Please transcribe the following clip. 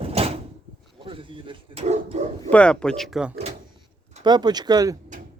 Пепочка. Пепочка.